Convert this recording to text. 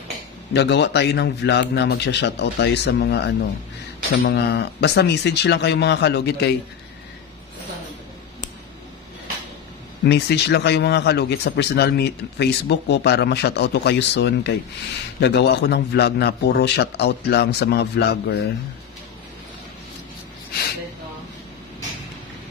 Gagawa tayo ng vlog na magsha-shoutout tayo sa mga ano, sa mga, basta message lang kayo mga kalugit kay message lang kayo mga kalugit sa personal Facebook ko para ma-shoutout ko kayo soon kay gagawa ako ng vlog na puro shoutout lang sa mga vlogger.